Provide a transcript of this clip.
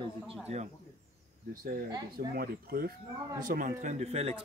Les étudiants de ce mois de preuve, nous sommes en train de faire l'expérience.